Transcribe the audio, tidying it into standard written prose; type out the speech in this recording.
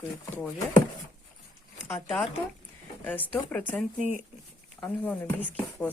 Крові, а тато 100% англо-нубійський.